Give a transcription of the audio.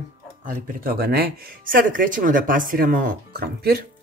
Ali pre toga ne. Sada krećemo da pasiramo krompir.